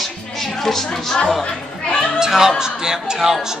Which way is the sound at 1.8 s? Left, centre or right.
Left.